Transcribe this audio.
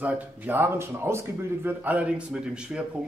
Seit Jahren schon ausgebildet wird, allerdings mit dem Schwerpunkt.